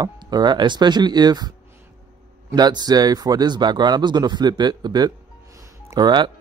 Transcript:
All right, especially if, let's say for this background, I'm just going to flip it a bit. All right.